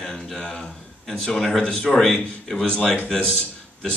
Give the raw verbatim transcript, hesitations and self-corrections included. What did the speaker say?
And, uh, and so when I heard the story, it was like this, this.